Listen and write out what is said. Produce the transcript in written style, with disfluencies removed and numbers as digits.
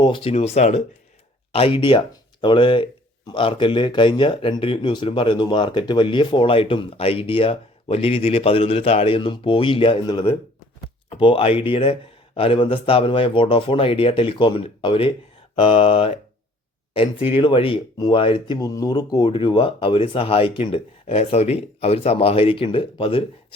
Positive ന്യൂസാണ്. Idea നമ്മൾ മാർക്കറ്റിൽ കഴിഞ്ഞ രണ്ട് ന്യൂസിലും പറയുന്നു, മാർക്കറ്റ് വലിയ ഫോളായിട്ടും ഐഡിയ വലിയ രീതിയിൽ 11-ന് താഴെയൊന്നും പോയില്ല എന്നുള്ളത്. അപ്പോൾ ഐഡിയയുടെ അനുബന്ധ സ്ഥാപനമായ വോഡാഫോൺ ഐഡിയ ടെലികോമിന് അവർ NCDകൾ വഴി 3300 കോടി രൂപ അവർ സഹായിക്കുന്നുണ്ട്, സോറി, അവർ സമാഹരിക്കുന്നുണ്ട്. അപ്പോൾ അത്